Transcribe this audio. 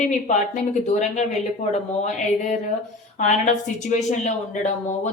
మీ partner మీకు దూరంగా వెళ్ళిపోవడమో, either on and of సిచ్యువేషన్లో ఉండడమో.